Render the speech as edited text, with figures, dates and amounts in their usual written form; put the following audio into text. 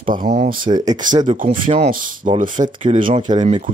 Transparence et excès de confiance dans le fait que les gens qui allaient m'écouter.